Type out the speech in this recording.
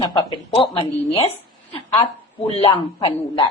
Na papel po, malinis, at pulang panulat.